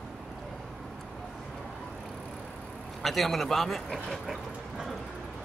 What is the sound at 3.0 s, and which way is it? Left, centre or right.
A man's voice, centre.